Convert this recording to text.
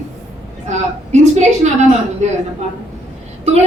இன்ஸ்பிரேஷனாக தான் நான் வந்து நான் பார்த்தேன். தோழர்.